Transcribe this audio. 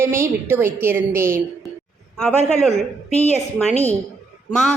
விட்டு வைத்திருந்தேன். அவர்களுள் பி.எஸ். மணி, மா.